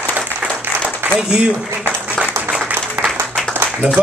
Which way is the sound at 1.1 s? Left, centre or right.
Right.